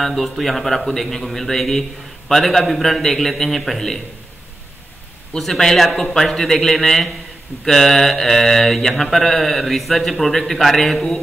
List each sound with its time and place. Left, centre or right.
0.0 s mantra: centre
5.4 s a man's voice: centre
7.6 s mantra: centre